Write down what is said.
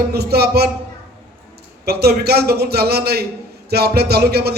नुसतं आपण फक्त विकास बघून चालणार नाही, तर आपल्या तालुक्यामध्ये.